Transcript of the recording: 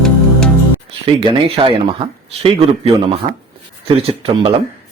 ஸ்ரீ கணேசாய நமஹ. ஸ்ரீ குருப்யோ நமஹ. திருச்சிற்றம்பலம்.